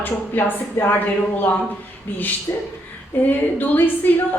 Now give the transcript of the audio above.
Çok plastik değerleri olan bir işti. Dolayısıyla